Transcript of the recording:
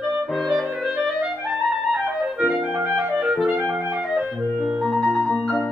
(no speech)